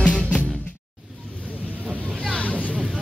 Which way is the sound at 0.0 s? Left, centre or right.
Left.